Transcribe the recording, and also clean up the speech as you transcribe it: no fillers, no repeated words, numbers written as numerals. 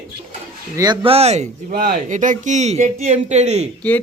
রিয়াদ ভাই। জি ভাই। এটা কি? KTM teddy.